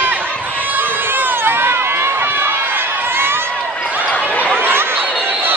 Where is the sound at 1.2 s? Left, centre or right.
Right.